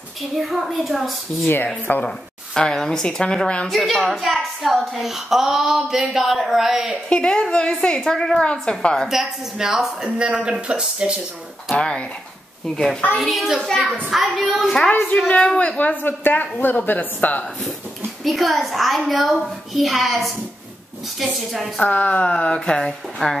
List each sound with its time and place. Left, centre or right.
0.4 s a woman's voice: centre
2.0 s speech: centre
3.6 s a woman's voice: centre
7.1 s a woman's voice: centre
8.0 s a woman's voice: centre
9.1 s speech: centre
11.7 s a woman's voice: left
13.2 s a woman's voice: centre
14.9 s speech: left
15.1 s speech: left
18.2 s a woman's voice: centre
21.8 s a woman's voice: left; by 23.3 s centre